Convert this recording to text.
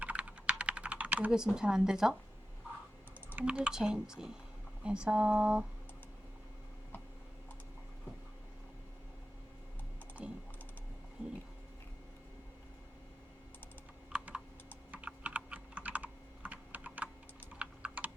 여기 지금 잘 안 되죠? Handle change에서 name value.